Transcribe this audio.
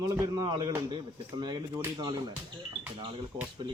വരുന്ന ആളുകളുണ്ട്, വ്യത്യസ്ത മേഖലയിൽ ജോലി ചെയ്യുന്ന ആളുകളുണ്ട്. ചില ആളുകൾക്ക് ഹോസ്പിറ്റലിൽ.